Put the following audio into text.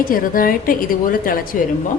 ചെറുതായിട്ട് ഇതുപോലെ തിളച്ച് വരുമ്പോൾ